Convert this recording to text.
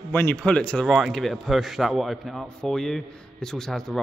When you pull it to the right and give it a push, that will open it up for you. This also has the